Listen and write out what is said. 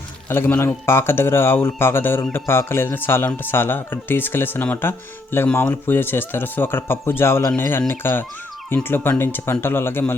అలాగే మనం పాక దగ్గర ఆవులు పాక దగ్గర ఉంటే పాక, లేదంటే చాలా ఉంటే చాలా అక్కడ తీసుకెళ్ళేసి అనమాట ఇలాగ మామూలు పూజ చేస్తారు. సో అక్కడ పప్పు జావలు అనేవి అన్ని ఇంట్లో పండించే పంటలు అలాగే మళ్ళీ.